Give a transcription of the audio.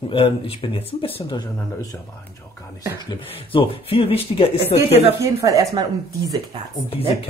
Ich bin jetzt ein bisschen durcheinander, ist ja aber eigentlich auch gar nicht so schlimm. So, viel wichtiger ist Es geht jetzt auf jeden Fall erstmal um diese Kerzen. Um diese Ne?